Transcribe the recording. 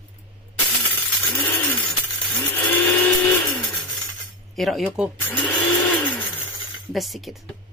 إيه رأيكم؟ بس كده.